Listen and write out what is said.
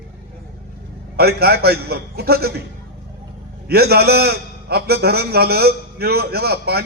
अरे काय पाहिजे तुला? कुठं कमी? हे झालं आपलं धरण झालं, हे बघा, पाणी.